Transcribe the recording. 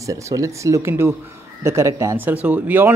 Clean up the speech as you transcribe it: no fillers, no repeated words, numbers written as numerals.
So let's look into the correct answer. So we all